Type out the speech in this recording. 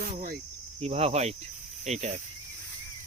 White. Eva white, এইটা।